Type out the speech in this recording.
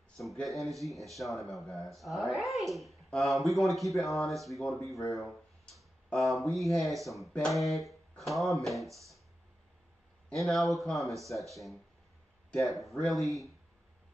Some good energy and shine them out, guys. All right. We're going to keep it honest. We're going to be real. We had some bad comments in our comment section that really